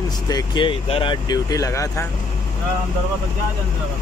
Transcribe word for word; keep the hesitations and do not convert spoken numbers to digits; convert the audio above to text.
देखिए इधर आज ड्यूटी लगा था। अंदर।